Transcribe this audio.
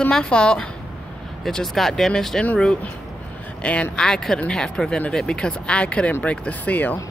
My fault. It just got damaged en route, and I couldn't have prevented it because I couldn't break the seal.